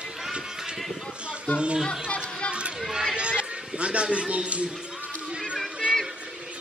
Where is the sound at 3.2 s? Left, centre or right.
Right.